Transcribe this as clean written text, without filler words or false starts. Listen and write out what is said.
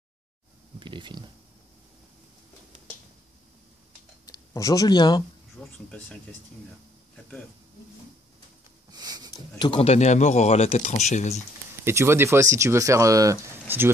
Et puis les films. Bonjour Julien. Bonjour, je suis en train de passer un casting là. La peur. Tout condamné à mort aura la tête tranchée, vas-y. Et tu vois, des fois, si tu veux faire.